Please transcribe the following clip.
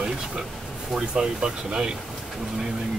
Place, but 45 bucks a night wasn't anything.